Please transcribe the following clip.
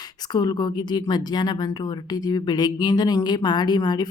ಸ್ಕೂಲ್ಗೆ ಹೋಗಿದ್ವಿ. ಈಗ ಮಧ್ಯಾಹ್ನ ಬಂದರು, ಹೊರಟಿದ್ದೀವಿ. ಬೆಳಗ್ಗೆಯಿಂದ ಹಿಂಗೆ ಮಾಡಿ ಮಾಡಿ.